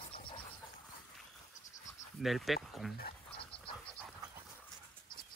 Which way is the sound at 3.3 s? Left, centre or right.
Centre.